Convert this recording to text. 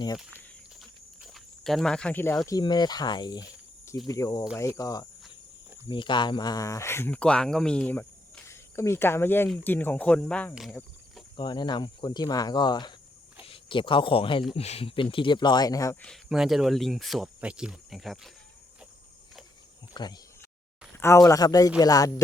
นี่ครับ การมาครั้งที่แล้วที่ไม่ได้ถ่ายคลิปวิดีโอไว้ก็ มีการมา กวางก็มีแบบ ก็มีการมาแย่งกินของคนบ้างนะครับ ก็แนะนำคนที่มาก็ เก็บข้าวของให้ เป็นที่เรียบร้อยนะครับไม่งั้นจะโดนลิงสวบไปกินนะครับ ไกล เอาละครับได้เวลา